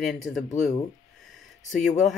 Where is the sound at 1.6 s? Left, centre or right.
Centre.